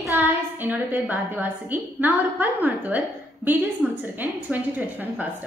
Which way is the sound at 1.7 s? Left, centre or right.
Right.